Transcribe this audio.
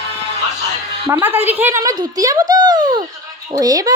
মামা তাড়াতাড়ি খেয়ে আমরা ধুতে যাবো তো। ওয়ে।